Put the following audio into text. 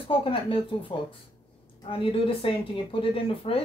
Coconut milk too, folks. And you do the same thing. You put it in the fridge.